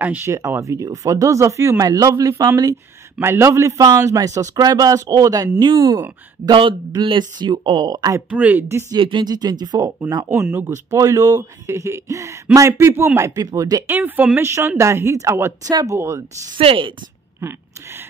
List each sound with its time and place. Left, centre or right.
0.0 s speech: right
0.3 s speech: right
3.2 s speech: right
6.4 s speech: right
7.0 s speech: right
7.9 s speech: right
8.3 s speech: centre
8.9 s speech: right
9.3 s speech: right
13.8 s speech: right
14.4 s speech: right
15.6 s speech: right
16.5 s speech: right
17.4 s speech: right